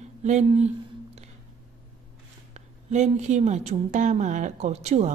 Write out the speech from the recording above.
Lên khi mà chúng ta mà có chửa.